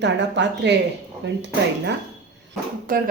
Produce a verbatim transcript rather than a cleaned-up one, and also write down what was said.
ತಳ ಪಾತ್ರೆ ಅಂಟ್ತಾ ಇಲ್ಲ. ಕುಕ್ಕರ್ಗೆ.